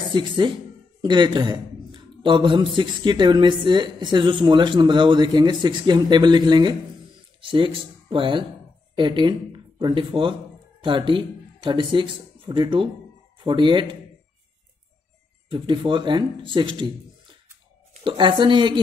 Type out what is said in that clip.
6 से ग्रेटर है। तो अब हम 6 की टेबल में से जो स्मॉलेस्ट नंबर है वो देखेंगे। 6 की हम टेबल लिख लेंगे, 6, 12, 18, 24, 30, 36, 42, 48, 54 एंड 60। तो ऐसा नहीं है कि